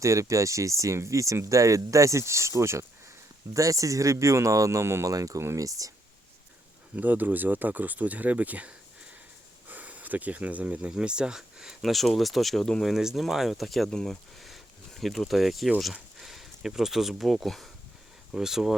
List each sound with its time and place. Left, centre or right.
0.0 s speech: right
6.9 s speech: right; by 18.8 s centre